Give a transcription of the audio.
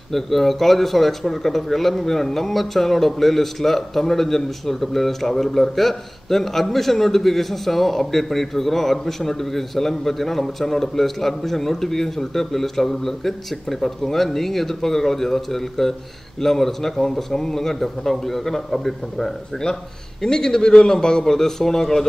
இந்த காலேஜஸோட expected cut off எல்லாமே பார்த்தீங்கன்னா நம்ம சேனலோட பிளேலிஸ்ட்டில் தமிழ்நாடு இன்ஜினியர் அட்மிஷன் சொல்லிட்டு பிளேலிஸ்ட்டில் அவைலபிளாக இருக்குது. தென் அட்மிஷன் நோட்டிஃபிகேஷன்ஸும் அப்டேட் பண்ணிட்டு இருக்கிறோம். அட்மிஷன் நோட்டிஃபிகேஷன்ஸ் எல்லாமே பார்த்தீங்கன்னா நம்ம சேனலோட பிளேலிஸ்ட்டில் அட்மிஷன் நோட்டிஃபிகேஷன் சொல்லிட்டு பிளேலிஸ்ட்டில் அவைலபிளாக இருக்குது. செக் பண்ணி பார்த்துக்கோங்க. நீங்கள் எதிர்பார்க்குற காலேஜ் ஏதாச்சும் இருக்கு இல்லாமல் இருந்துச்சுன்னா comment box comment பண்ணுங்க. டெஃபினட்டாக உங்களுக்காக நான் அப்டேட் பண்ணுறேன். சரிங்களா? இன்றைக்கி இந்த வீடியோவில் நான் பார்க்க போகிறது சோனா காலேஜ்.